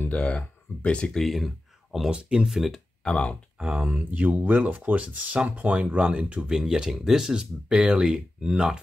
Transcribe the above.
And basically in almost infinite amount. You will, of course, at some point run into vignetting. This is barely not